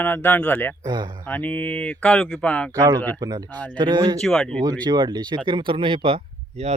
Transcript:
दांड झाल्या आणि काळोखी काळोखी पण आली. तर आली आणि उंची वाढली थोडी. उंची वाढली. शेतकरी मित्रांनो, हे पहा या.